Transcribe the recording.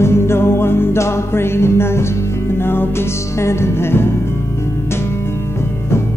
Window one dark rainy night, and I'll be standing there.